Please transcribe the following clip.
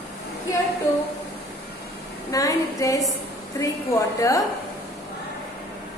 Here too, 9 it is 3/4.